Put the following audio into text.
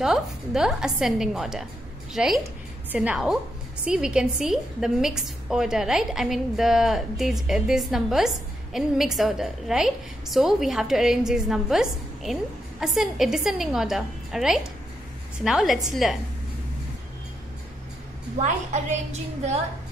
Of the ascending order, right? So now see, we can see the mixed order, right? I mean these numbers in mixed order, right? So we have to arrange these numbers in a descending order, alright? So now let's learn. While arranging the